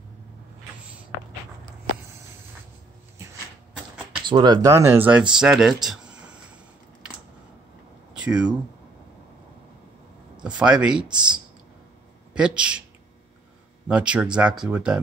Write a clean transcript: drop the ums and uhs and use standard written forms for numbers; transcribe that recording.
So what I've done is I've set it to the 5/8 pitch. Not sure exactly what that